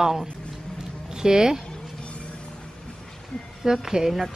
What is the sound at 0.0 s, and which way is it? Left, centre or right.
A woman's voice, centre.